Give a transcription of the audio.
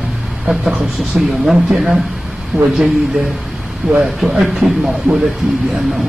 التخصصية ممتعة وجيدة، وتؤكد مقولتي بأنه.